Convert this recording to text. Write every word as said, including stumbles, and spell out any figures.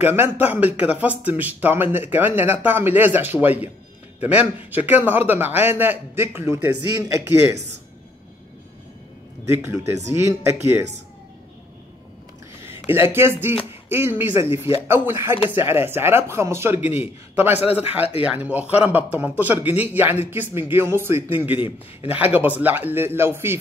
كمان طعم الكرفست مش طعم، كمان يعني طعم لاذع شوية. تمام؟ عشان كده النهارده معانا ديكلوتازين اكياس. ديكلوتازين اكياس. الأكياس دي إيه الميزة اللي فيها؟ أول حاجة سعرها، سعرها ب خمستاشر جنيه، طبعا سعرها زاد يعني مؤخرا بقى ب تمنتاشر جنيه، يعني الكيس من جنيه ونص ل اتنين جنيه، يعني حاجة بسيطة. لو في.